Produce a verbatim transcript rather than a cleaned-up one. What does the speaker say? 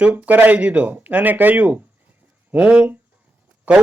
ચૂપ કરાવી દીધો અને કહ્યું, હું.